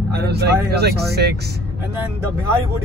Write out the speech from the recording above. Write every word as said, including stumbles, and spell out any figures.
I didn't try it, It was like, it was like sorry. six. And then the Bihari.